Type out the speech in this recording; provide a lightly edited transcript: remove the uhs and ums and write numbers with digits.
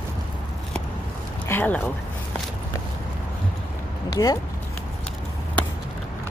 Hello. Yeah?